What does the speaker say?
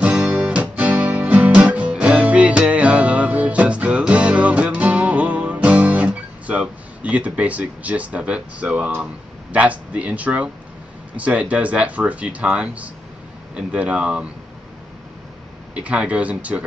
Every day I love her just a little bit more. So you get the basic gist of it. So that's the intro. And so it does that for a few times, and then it kind of goes into a